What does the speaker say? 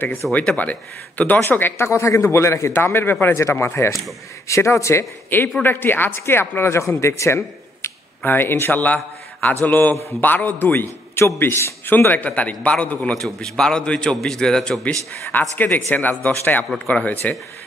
কিছু হইতে পারে। তো দর্শক, একটা কথা কিন্তু বলে রাখি, দামের ব্যাপারে যেটা মাথায় আসলো সেটা হচ্ছে এই প্রোডাক্টটি আজকে আপনারা যখন দেখছেন, ইনশাল্লাহ আজ হলো 12/2/24, সুন্দর একটা তারিখ, 12/2/24, 12/2/24 2024 আজকে দেখছেন, রাত 10টায় আপলোড করা হয়েছে।